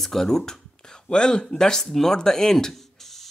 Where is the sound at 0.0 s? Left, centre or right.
Centre.